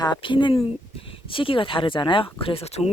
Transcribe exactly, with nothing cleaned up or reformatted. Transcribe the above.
다 피는 시기가 다르잖아요. 그래서 종